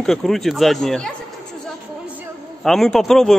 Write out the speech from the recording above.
Крутит задние. Я закручу задку, он сделал. А мы попробуем.